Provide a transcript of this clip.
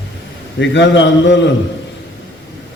एखादं आंदोलन.